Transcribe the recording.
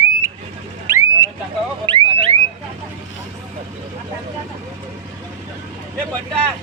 ए बंडा.